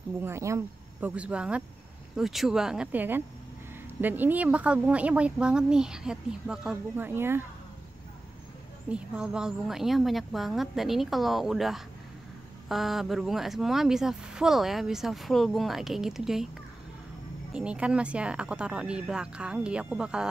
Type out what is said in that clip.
Bunganya bagus banget, lucu banget ya kan. Dan ini bakal bunganya banyak banget nih. Lihat nih bakal bunganya. Nih bakal bunganya banyak banget. Dan ini kalau udah berbunga semua bisa full ya, bisa full bunga kayak gitu, Joy. Ini kan masih aku taruh di belakang, jadi aku bakal